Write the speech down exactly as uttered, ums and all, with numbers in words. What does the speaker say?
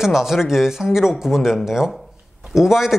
나스르기의 삼 기로 구분되는데요. 우바이드.